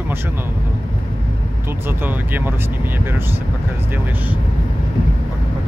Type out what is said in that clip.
Машину. Тут зато гемору с ними не оберешься, пока сделаешь, пока.